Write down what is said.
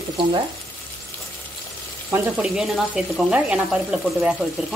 சேர்த்துக்கோங்க. மஞ்சள் பொடி வேணும்னா சேர்த்துக்கோங்க, ஏன்னா பருப்பில் போட்டு வேக வச்சுருக்கோம்.